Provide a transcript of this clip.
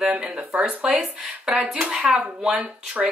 Them in the first place. But I do have one trick.